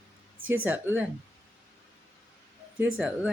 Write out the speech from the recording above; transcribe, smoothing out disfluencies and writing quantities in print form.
ชื่อสะเอื้อน ชื่อสะเอื้อน